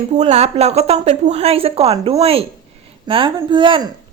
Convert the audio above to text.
ผู้รับเราก็ต้องเป็นผู้ให้ซะก่อนด้วย นะเพื่อนๆ